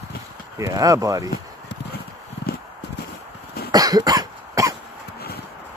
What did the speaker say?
Yeah, buddy.